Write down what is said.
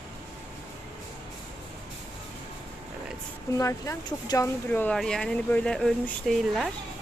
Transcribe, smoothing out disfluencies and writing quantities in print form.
Evet. Bunlar falan çok canlı duruyorlar yani. Hani böyle ölmüş değiller.